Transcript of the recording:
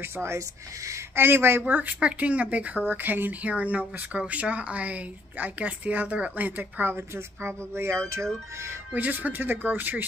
Size. Anyway, we're expecting a big hurricane here in Nova Scotia. I guess the other Atlantic provinces probably are too. We just went to the grocery